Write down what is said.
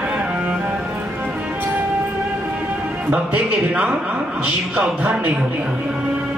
भक्ति के बिना जीव का उद्धार नहीं होता।